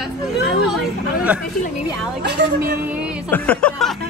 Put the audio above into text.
I was expecting like maybe alligator meat or something like that.